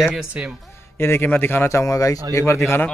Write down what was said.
देखिए सेम। ये देखिए मैं दिखाना चाहूँगा गाइस, एक बार दिखाना।